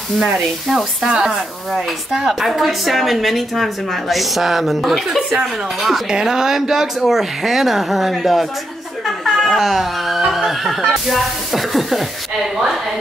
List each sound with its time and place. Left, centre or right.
0.2 s speech: centre
6.0 s speech: centre